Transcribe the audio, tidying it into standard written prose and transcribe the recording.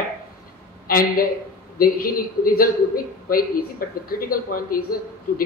And the healing result would be quite easy, but the critical point is to